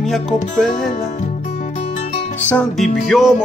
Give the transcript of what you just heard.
Μια κοπέλα σαν την πιο